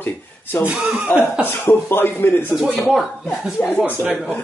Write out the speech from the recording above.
So 5 minutes. That's what you want. That's what you want. So.